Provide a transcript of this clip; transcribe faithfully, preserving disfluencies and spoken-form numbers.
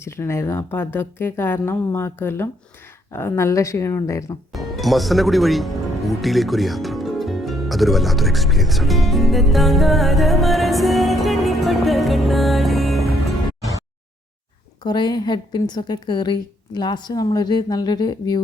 വെച്ചിട്ടുണ്ടായിരുന്നു. അപ്പോൾ അതൊക്കെ കാരണം ഉമ്മാക്കെല്ലാം നല്ല ക്ഷീണമുണ്ടായിരുന്നു. മസനഗുഡി വഴി ഊട്ടിയിലേക്കൊരു യാത്ര, അതൊരു വല്ലാത്തൊരു എക്സ്പീരിയൻസ് ആണ്. இந்த தாங்காத மனசு கண்ணிப்பட்ட கண்ணாடி. കുറേ ഹെഡ് പിൻസൊക്കെ കയറി ലാസ്റ്റ് നമ്മളൊരു നല്ലൊരു വ്യൂ.